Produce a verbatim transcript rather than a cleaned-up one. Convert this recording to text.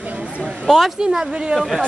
Oh, I've seen that video.